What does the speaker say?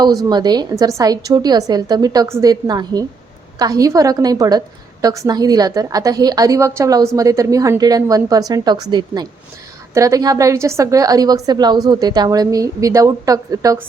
ब्लाऊजमध्ये जर साईज छोटी असेल तर मी टक्स देत नाही, काही फरक नाही पडत टक्स नाही दिला तर. आता हे अरिवर्कच्या ब्लाऊजमध्ये तर मी 101% टक्स देत नाही. तर आता ह्या ब्राईडचे सगळे अरिवर्कचे ब्लाऊज होते, त्यामुळे मी विदाऊट टक्स.